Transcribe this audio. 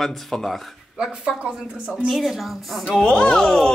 Vandaag? Welk vak was interessant? Nederlands. Oh.